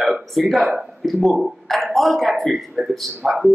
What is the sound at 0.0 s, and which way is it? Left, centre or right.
A woman's voice, centre.